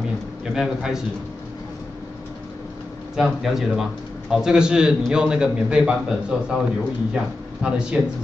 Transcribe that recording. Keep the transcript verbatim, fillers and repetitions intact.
面有没有一个开始？这样了解了吗？好，这个是你用那个免费版本的时候稍微留意一下它的限制。